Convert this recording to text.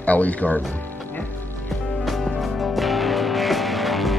Ellie's Garden. Yeah.